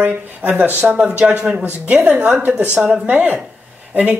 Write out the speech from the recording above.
And the sum of judgment was given unto the Son of Man. And he